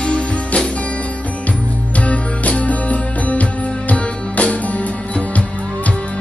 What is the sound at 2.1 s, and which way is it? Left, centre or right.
Music, left.